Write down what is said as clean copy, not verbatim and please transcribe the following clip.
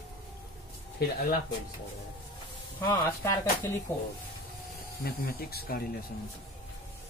फिर अगला point sir. हाँ, स्टार करके लिखो। मैथमेटिक्स का रिलेशन।